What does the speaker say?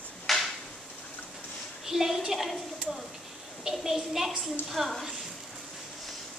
He laid it over the bog. It made an excellent path.